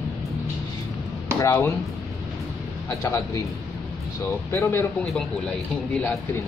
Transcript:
Brown, at saka green. So, pero meron pong ibang kulay, hindi lahat green.